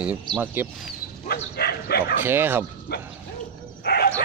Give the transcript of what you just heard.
มาเก็บดอกแคครับ